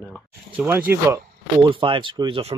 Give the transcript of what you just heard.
Now. So once you've got all 5 screws off from